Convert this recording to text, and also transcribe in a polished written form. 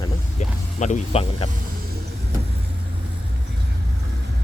เดี๋ยวมาดูอีกฝั่งกันครับ